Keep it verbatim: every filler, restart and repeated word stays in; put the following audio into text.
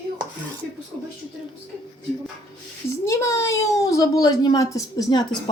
Ти поскубиш чотири куски. Знімаю! Забула знімати, зняти з.